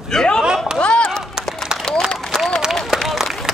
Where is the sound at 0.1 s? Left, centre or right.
Centre.